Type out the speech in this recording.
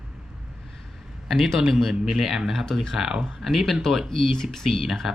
อันนี้ตัว 10,000 มิลลิแอมนะครับ ตัวสีขาว อันนี้เป็นตัว E14 นะครับ